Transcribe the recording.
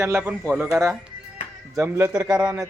त्यांना पण फॉलो करा, जमलं तर करा, नाही.